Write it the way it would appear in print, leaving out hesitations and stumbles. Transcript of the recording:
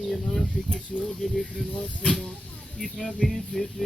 Наші, які сьогодні ми приносимо, і трави.